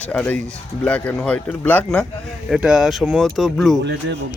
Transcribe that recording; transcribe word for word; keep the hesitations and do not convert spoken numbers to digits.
আর এই black and white, এটা black না, এটা সম্ভবত ব্লু।